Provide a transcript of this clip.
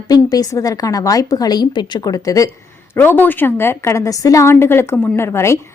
Dubbing பேசுவதற்கான வாய்ப்புகளையும் பெற்றுக் கொடுத்தது. ரோபோ சங்கர் கடந்த சில ஆண்டுகளுக்கு முன்னர் வரை